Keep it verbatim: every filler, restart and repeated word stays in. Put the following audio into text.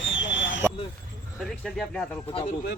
तर रिक्षा दे आपल्या हजार रुपये.